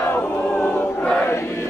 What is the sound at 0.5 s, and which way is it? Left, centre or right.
Battle cry, centre.